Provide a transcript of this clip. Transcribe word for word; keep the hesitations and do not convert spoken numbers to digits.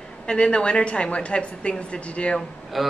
And in the wintertime, what types of things did you do?